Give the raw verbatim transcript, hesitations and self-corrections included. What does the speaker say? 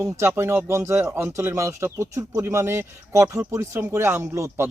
এবং চাঁপাইনবাবগঞ্জ অঞ্চলের মানুষরা প্রচুর পরিমাণে কঠোর পরিশ্রম করে আমগুলো উৎপাদন।